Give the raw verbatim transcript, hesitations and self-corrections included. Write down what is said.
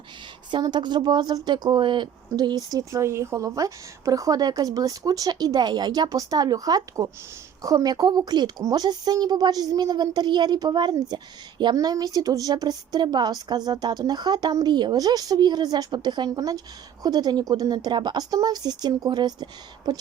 Вона так зробила завжди, коли до її світлої голови приходить якась блискуча ідея. Я поставлю хатку хом'якову клітку. Може, синій побачить зміни в інтер'єрі і повернеться. Я б на місці тут вже пристрибав, сказав тато. Не хата, а мрія. Лежиш собі, гризеш потихеньку, навіть ходити нікуди не треба, а стомився стінку гризти. Потім.